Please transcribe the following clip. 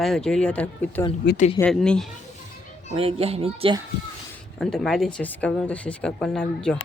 આવ્યો જોઈ લ્યો, અત્યારે કૂતરો ને કૂતરી છે નહીં, વહી ગયા નીચે. અને તમે આજે સબસ્ક્રાઈબ તો સબસ્ક્રાઈબ કરી નાખજો.